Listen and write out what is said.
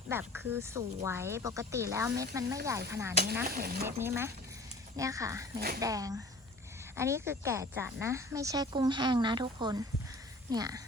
แบบคือสวยปกติแล้วเม็ดมันไม่ใหญ่ขนาดนี้นะ เห็นเม็ดนี้ไหม เนี่ยค่ะ เม็ดแดง อันนี้คือแก่จัดนะ ไม่ใช่กุ้งแห้งนะทุกคน เนี่ย